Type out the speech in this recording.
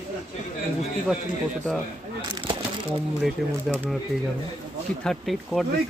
বুঝতেই পারছেন কতটা কম রেটের মধ্যে আপনারা পেয়ে যাবেন। কি 38 কট দেখতে।